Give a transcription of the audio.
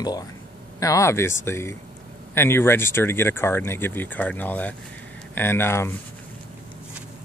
On. Now, obviously, and you register to get a card, and they give you a card and all that. And